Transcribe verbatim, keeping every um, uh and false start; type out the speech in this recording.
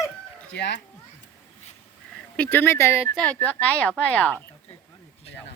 พี่จุ๊บไม่แต่เจ้าจัวไก่เหรอพ่อเหรอ。